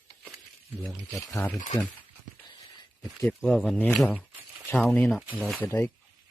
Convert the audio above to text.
เดี๋ยวเราจะพาเพื่อนๆไปเก็บว่าวันนี้เราเช้านี้นะเราจะได้